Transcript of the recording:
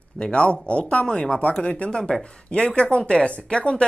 Legal? Olha o tamanho, uma placa de 80 amperes. E aí o que acontece? O que acontece?